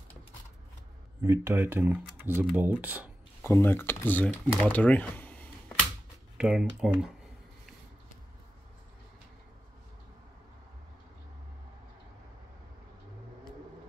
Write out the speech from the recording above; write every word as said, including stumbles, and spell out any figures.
We tighten the bolts, connect the battery, turn on.